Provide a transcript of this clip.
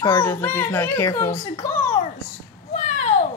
Charges if he's not careful. Here comes the cars. Wow!